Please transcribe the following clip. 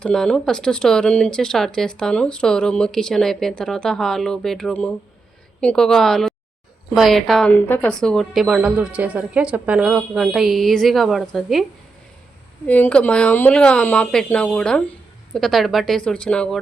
First store room నుంచి start చేస్తాను. Store room, kitchen అయిపోయిన తర్వాత హాలు, బెడ్రూము, ఇంకొక హాలు, బయట అంతా కసు కొట్టి బండలు తుడిచేసరికి చెప్పాను కదా, ఒక గంట ఈజీగా పడుతుంది. ఇంకా మామూలుగా మాప్ పెట్టినా కూడా, ఇంకా తడి బట్టేసి తుడిచినా కూడా.